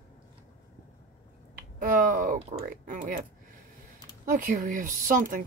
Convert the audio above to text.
Oh, great. And we have... Okay, we have something.